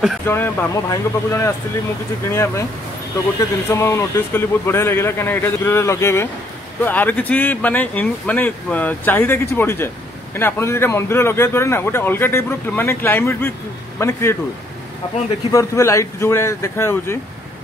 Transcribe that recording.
ଜଣେ ମୋ ଭାଇଙ୍କ ପାଖକୁ ଜଣେ ଆସିଥିଲି ମୁଁ କିଛି କିଣିବା ପାଇଁ, ତ ଗୋଟେ ଜିନିଷ ମୁଁ ନୋଟିସ୍ କଲି, ବହୁତ ବଢ଼ିଆ ଲାଗିଲା। କାହିଁକିନା ଏଇଟା ଯଦି ଲଗେଇବେ ତ ଆର କିଛି ମାନେ ଚାହିଦା କିଛି ବଢ଼ିଯାଏ। କାହିଁକିନା ଆପଣ ଯଦି ଏଇଟା ମନ୍ଦିର ଲଗେଇବା ଦ୍ୱାରା ନା ଗୋଟେ ଅଲଗା ଟାଇପ୍ର ମାନେ କ୍ଲାଇମେଟ୍ ବି ମାନେ କ୍ରିଏଟ୍ ହୁଏ। ଆପଣ ଦେଖିପାରୁଥିବେ ଲାଇଟ୍ ଯୋଉ ଭଳିଆ ଦେଖାଯାଉଛି।